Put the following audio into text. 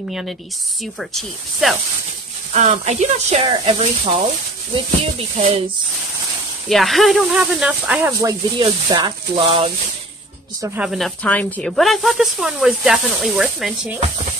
Humanity super cheap. So, I do not share every haul with you because, yeah, I don't have enough. I have, like, videos backlogged. Just don't have enough time to. But I thought this one was definitely worth mentioning.